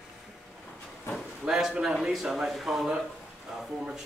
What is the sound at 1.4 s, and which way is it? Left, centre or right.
Speech, centre.